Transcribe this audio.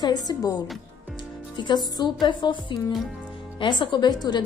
Esse bolo fica super fofinho. Essa cobertura